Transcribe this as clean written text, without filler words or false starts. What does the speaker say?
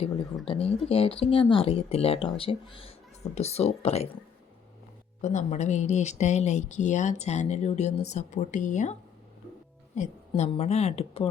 അടിപൊളി ഫുഡാണ്. ഏത് കാറ്ററിംഗാണെന്ന് അറിയത്തില്ല കേട്ടോ, പക്ഷേ ഫുഡ് സൂപ്പറായിരുന്നു. അപ്പോൾ നമ്മുടെ വീഡിയോ ഇഷ്ടമായി ലൈക്ക് ചെയ്യുക, ചാനൽ കൂടി ഒന്ന് സപ്പോർട്ട് ചെയ്യുക. നമ്മുടെ അടുപ്പം.